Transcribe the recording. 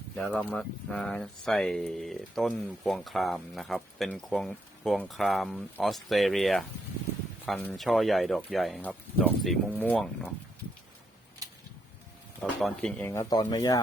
เดี๋ยวเรามาใส่ ต้นพวงครามนะครับ เป็นพวงครามออสเตรเลีย พันธุ์ช่อใหญ่ดอกใหญ่ครับ ดอกสีม่วงๆเนาะ เราตอนกิ่งเองแล้วตอนไม่ยาก